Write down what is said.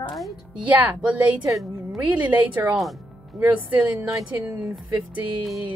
Right? Yeah, but later, really later on. We're still in 1950.